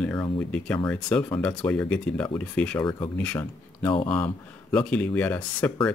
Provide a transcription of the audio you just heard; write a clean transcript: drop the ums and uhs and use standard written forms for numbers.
Wrong with the camera itself, and that's why you're getting that with the facial recognition. Now, luckily we had a separate